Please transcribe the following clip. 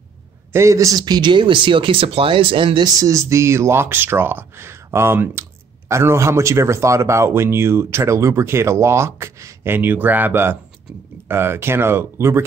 Hey, this is PJ with CLK Supplies, and this is the Lockstraw. I don't know how much you've ever thought about when you try to lubricate a lock and you grab a can of